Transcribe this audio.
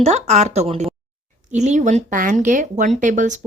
6 ತೊಗೊಂಡಿದ್ದೀನಿ. ಇಲ್ಲಿ ಒಂದು ಪ್ಯಾನ್ಗೆ 1 ಟೇಬಲ್ ಸ್ಪೂನ್.